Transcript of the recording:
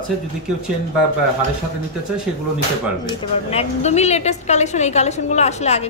আছে, যদি কেউ চেন বা হারের সাথে নিতে চায় সেগুলো নিতে পারবে। নিতে পারবেন। একদমই লেটেস্ট কালেকশন। এই কালেকশনগুলো আসলে আগে।